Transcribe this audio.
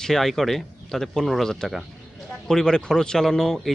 সে আয় করে তাতে 15,000 টাকা। পরিবারের খরচ চালানো এই।